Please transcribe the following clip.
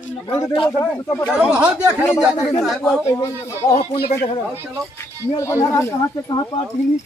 चलो, वहाँ देख लीजिए। बहुत पुण्य पे देखा। चलो। मेड़ बना रहा, कहाँ से कहाँ पार।